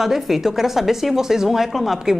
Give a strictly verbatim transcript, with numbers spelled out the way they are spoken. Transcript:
Defeito. Eu quero saber se vocês vão reclamar, porque